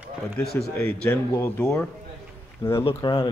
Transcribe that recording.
But this is a Genwel door. And as I look around